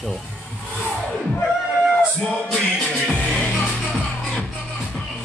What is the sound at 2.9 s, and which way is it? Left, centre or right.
Music, left.